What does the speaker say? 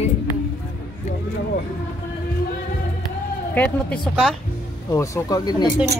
Kaya't mo ti suka? Oh, suka gid ni. Ito ni.